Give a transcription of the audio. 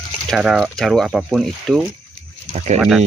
Cara caru apapun itu pakai ini.